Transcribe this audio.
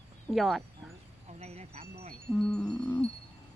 หยอด เอาไรละ300 อืม